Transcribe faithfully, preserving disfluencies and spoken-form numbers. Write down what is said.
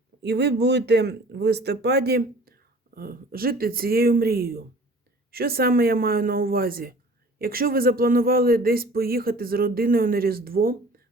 І ви будете в листопаді е, жити цією мрією. Що саме я маю на увазі? Якщо ви запланували десь поїхати з родиною на Різдво,